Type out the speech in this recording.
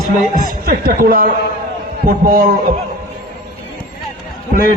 Spectacular football played.